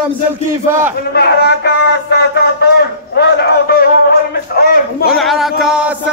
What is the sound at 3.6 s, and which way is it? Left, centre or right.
Music, left.